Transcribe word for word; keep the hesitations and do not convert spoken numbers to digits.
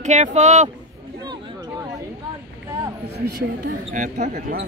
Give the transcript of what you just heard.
Careful. É, ataca, claro.